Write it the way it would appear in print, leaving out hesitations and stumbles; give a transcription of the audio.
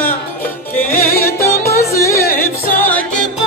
Και τα μάζεψα και